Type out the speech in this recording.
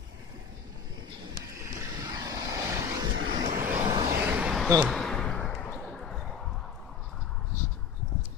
うん。